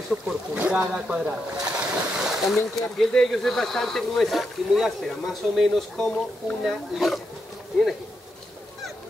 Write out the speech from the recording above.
Por pulgada cuadrada. También la piel de ellos es bastante gruesa y muy áspera, más o menos como una lija. Miren aquí.